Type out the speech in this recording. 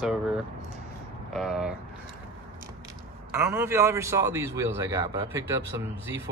Over. I don't know if y'all ever saw these wheels I got, but I picked up some Z4.